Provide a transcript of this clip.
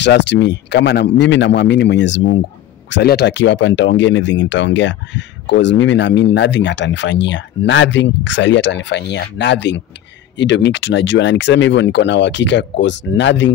Trust me, kama mimi namwamini Mwenyezi Mungu. Salia hata akiwa hapa nitaongea anything, nitaongea, cause mimi naamini nothing atanifanyia. Nothing Salia atanifanyia, nothing. Hii ndio mimi kitu najua, na nikisema hivyo niko na uhakika, cause nothing.